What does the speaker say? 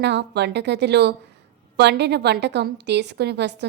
వంటగదిలో వండిన వంటకం తీసుకుని వస్తుంది.